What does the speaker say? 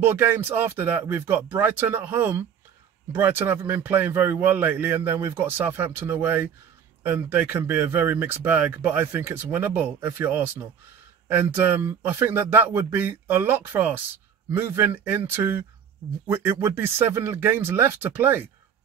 Games after that, we've got Brighton at home. Brighton haven't been playing very well lately, and then we've got Southampton away, and they can be a very mixed bag, but I think it's winnable if you're Arsenal. And I think that that would be a lock for us moving into, it would be 7 games left to play.